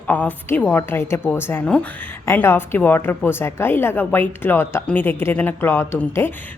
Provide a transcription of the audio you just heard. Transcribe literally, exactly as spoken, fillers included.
హాఫ్కి water అయితే పోసాను. And హాఫ్కి water పోసాక ఇలాగ వైట్ క్లాత్, మీ దగ్గర ఏదైనా క్లాత్ ఉంటే.